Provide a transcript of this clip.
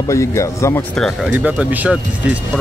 Баба Яга, замок страха. Ребята обещают здесь.